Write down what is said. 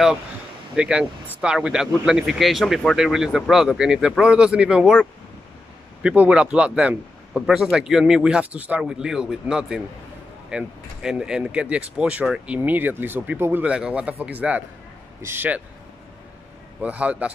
Help, they can start with a good planification before they release the product. And if the product doesn't even work, people will applaud them. But persons like you and me, we have to start with little, with nothing, and get the exposure immediately. So people will be like, oh, what the fuck is that? It's shit. Well, that's